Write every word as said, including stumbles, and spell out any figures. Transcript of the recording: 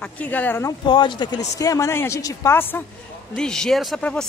Aqui, galera, não pode ter aquele esquema, né? E a gente passa ligeiro só pra você.